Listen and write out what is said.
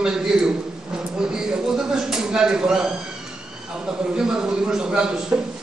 Επιμελητήριο, ότι εγώ δεν βρίσκω τη μεγάλη διαφορά από τα προβλήματα που δημιούργησε το κράτος.